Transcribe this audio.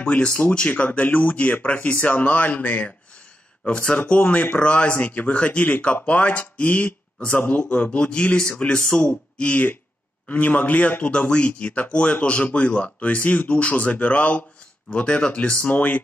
Были случаи, когда люди профессиональные в церковные праздники выходили копать и заблудились в лесу и не могли оттуда выйти. И такое тоже было. То есть их душу забирал вот этот лесной.